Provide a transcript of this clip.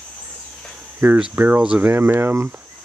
Here's barrels of MM.